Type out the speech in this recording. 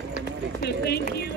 So thank you.